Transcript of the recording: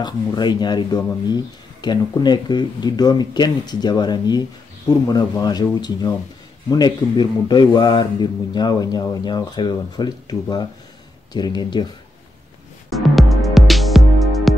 Mu rey ñaari doomam yi, kenn ku nekk di doomi kenn ci jabaram yi, pour mën a venger wu ci ñoom. Mu nekk mbir mu doy waar, mbir mu ñaaw a ñaaw a ñaaw xewe woon fële Touba. Jërë ngeen jëf.